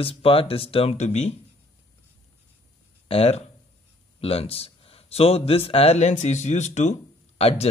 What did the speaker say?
This part is termed to be air lens. So this air lens is used to adjust.